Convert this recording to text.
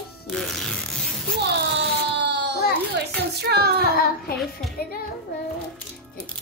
Here. Whoa! You are so strong. Okay, flip it over.